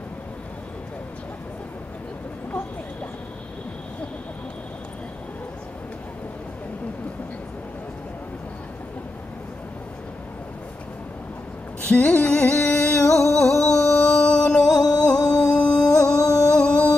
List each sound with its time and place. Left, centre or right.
11.8 s music: left
13.3 s a sound: centre
13.9 s music: centre